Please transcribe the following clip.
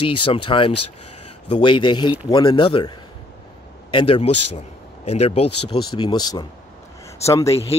See sometimes the way they hate one another, and they're Muslim, and they're both supposed to be Muslim. Some they hate.